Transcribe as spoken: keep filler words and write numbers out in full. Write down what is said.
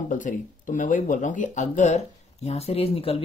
Compulsory. तो मैं वही बोल रहा हूँ कि अगर यहाँ से रेज निकल रही।